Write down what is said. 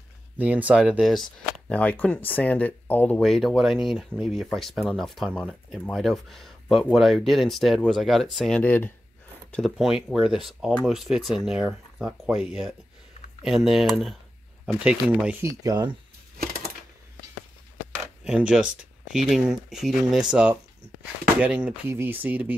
The inside of this. Now I couldn't sand it all the way to what I need. Maybe if I spent enough time on it, it might have. But what I did instead was I got it sanded to the point where this almost fits in there. Not quite yet. And then I'm taking my heat gun and just heating this up, getting the PVC to be